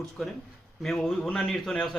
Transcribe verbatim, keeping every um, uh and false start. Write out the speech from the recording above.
కూర్చుకొని మేము ఉన్న నీటితో వ్యవసాయం.